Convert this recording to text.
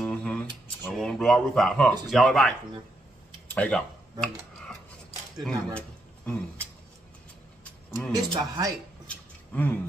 I won't blow our roof out, huh? Y'all bite. There you go. It's not working. It's the hype.